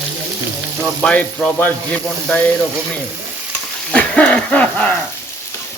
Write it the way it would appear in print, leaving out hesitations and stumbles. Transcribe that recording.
তো ভাই, প্রবাস জীবনটা এরকমই।